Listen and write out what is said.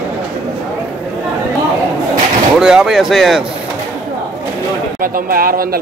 350 SIS. 90 600.